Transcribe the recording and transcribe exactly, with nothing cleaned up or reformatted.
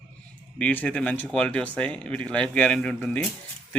Beads అయితే మంచి quality వస్తాయి. వీటికి లైఫ్ గ్యారంటీ ఉంటుంది.